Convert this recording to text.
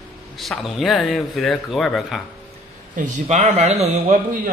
啥东西啊？你非得搁外边看？一般二般的东西我不要。